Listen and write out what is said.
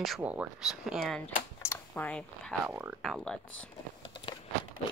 Controllers and my power outlets. But